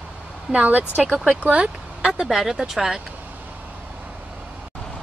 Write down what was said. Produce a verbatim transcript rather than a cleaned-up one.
Now let's take a quick look at the bed of the truck.